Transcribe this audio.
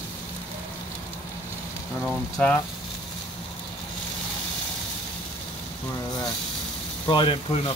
Right on top. Look at that. Probably didn't put enough.